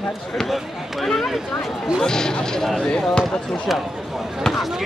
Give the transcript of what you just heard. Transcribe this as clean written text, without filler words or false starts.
That's your show.